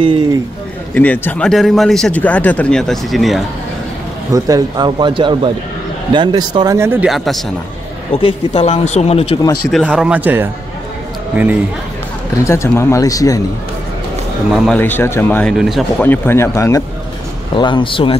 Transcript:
Ini ya, jamaah dari Malaysia juga ada ternyata di sini ya. Hotel Al-Fajar Al-Badi. Dan restorannya itu di atas sana. Oke, kita langsung menuju ke Masjidil Haram aja ya. Ini ternyata jamaah Malaysia ini. Jamaah Malaysia, jamaah Indonesia, pokoknya banyak banget. Langsung.